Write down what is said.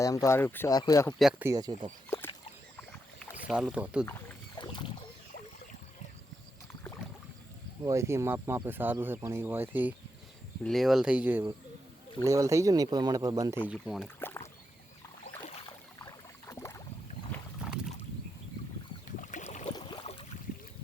એમ તો આખું આખું પેક થઈ જશે તો ચાલુ તો હતું જ. ઓયથી માપ માપે સારું છે, પણ એ ઓયથી લેવલ થઈ ગયું, લેવલ થઈ ગયું ને એ પ્રમાણે બંધ થઈ ગયું પાણી.